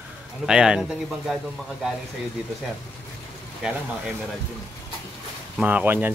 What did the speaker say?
Ano ba Ayan. Magandang ibang gado makagaling sa'yo dito, sir? Kaya lang mga emerald yun. Mga kwan yan.